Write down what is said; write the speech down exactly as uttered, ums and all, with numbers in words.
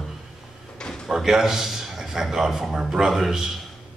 Our guests. I thank God for my brothers.